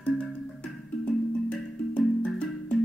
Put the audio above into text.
(no speech)